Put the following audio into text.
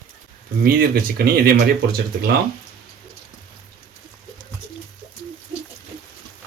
மீதி இருக்க சிக்கனையும் இதே மாதிரியே பொரிச்சு எடுத்துக்கலாம்.